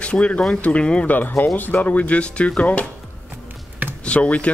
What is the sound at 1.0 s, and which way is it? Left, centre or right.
Speech, left.